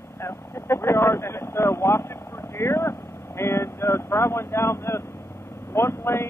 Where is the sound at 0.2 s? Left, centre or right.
Left.